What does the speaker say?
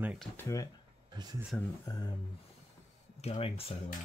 Connected to it. This isn't going so well.